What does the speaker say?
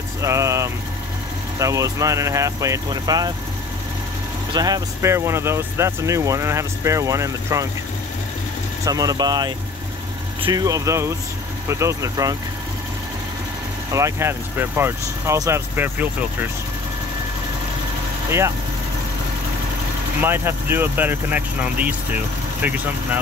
That was 9.5 by 825. Because I have a spare one of those. That's a new one, and I have a spare one in the trunk. So I'm gonna buy two of those, put those in the trunk. I like having spare parts. I also have spare fuel filters. But yeah, might have to do a better connection on these two. Figure something out.